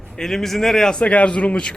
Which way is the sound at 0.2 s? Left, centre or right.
Centre.